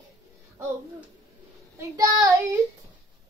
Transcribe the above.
Oh, I died.